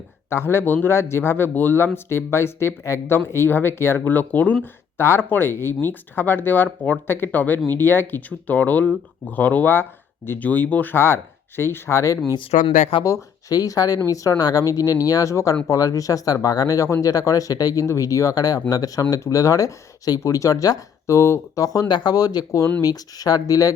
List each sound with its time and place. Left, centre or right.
0.3 s speech: left
4.6 s speech: left
13.1 s speech: left
21.2 s speech: left
21.5 s speech: left